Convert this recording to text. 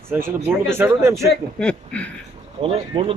Sen şimdi burnu dışarıda diye mi çektin? Onu burnu.